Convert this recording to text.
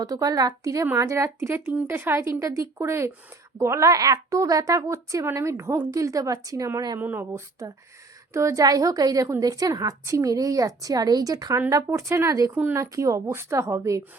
গতকাল রাত্রিরে মাঝ রাত্রিরে 3টে 3:30টার দিক করে গলা এত ব্যথা করছে, মানে আমি ঢোক গিলতে পারছি না, আমার এমন অবস্থা। তো যাই হোক, এই দেখুন, দেখছেন হাঁচি মেরেই যাচ্ছে। আর এই যে ঠান্ডা পড়ছে না, দেখুন না কি অবস্থা হবে।